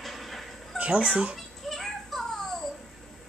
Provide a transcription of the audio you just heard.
Kelsey. Be careful!